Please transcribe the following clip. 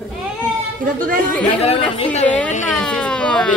Quita tu dedo. Es una sirena.